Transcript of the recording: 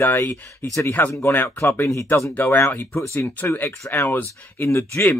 Day. He said he hasn't gone out clubbing. He doesn't go out. He puts in 2 extra hours in the gym.